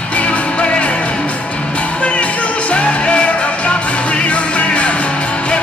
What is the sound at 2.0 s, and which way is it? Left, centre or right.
Music, left.